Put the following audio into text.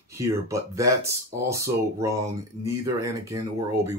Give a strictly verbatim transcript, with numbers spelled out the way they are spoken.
here, but that's also wrong. Neither Anakin or Obi-Wan.